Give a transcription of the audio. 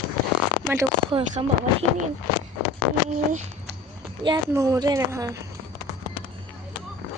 มาทุกคนเขาบอกว่าที่นี่ มี ญาติโมด้วยนะคะ